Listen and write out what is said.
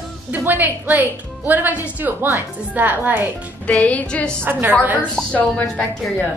When it, like, what if I just do it once? Is that like... They just harbor so much bacteria.